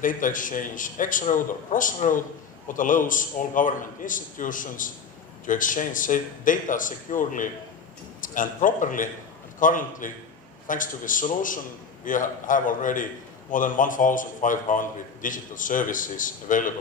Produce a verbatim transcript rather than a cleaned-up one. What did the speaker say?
Data exchange X-Road or Crossroad, what allows all government institutions to exchange data securely and properly. And currently, thanks to this solution, we have already more than one thousand five hundred digital services available.